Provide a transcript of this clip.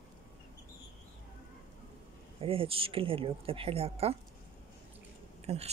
على هذا الشكل، هاد العقدة بحال هكا.